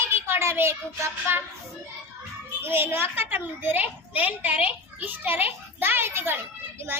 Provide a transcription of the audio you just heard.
ಕೊಡಬೇಕು ಕಪ್ಪ? ನೀವೇನು ಅಕ್ಕ ತಮ್ಮಂದಿರೇ, ನೆಂಟರೇ, ಇಷ್ಟರೇ, ದಾಯಿತಿಗಳೇ, ನಿಮಗೆ.